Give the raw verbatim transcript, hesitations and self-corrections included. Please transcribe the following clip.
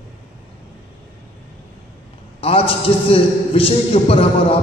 आज जिस विषय के ऊपर हम और आप।